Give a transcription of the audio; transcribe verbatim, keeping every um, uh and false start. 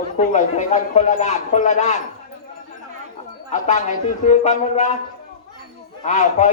คุมไว้ใส่กันคนละด้านคนละด้าน เอาตั้งให้ซื่อๆก่อนเพิ่นว่า อ้าวคอย